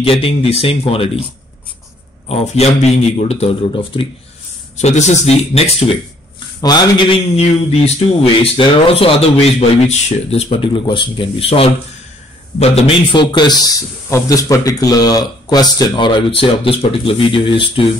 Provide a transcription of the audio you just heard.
getting the same quantity of m being equal to third root of 3. So this is the next way. Now I am giving you these two ways. There are also other ways by which this particular question can be solved, but the main focus of this particular question, or I would say of this particular video, is to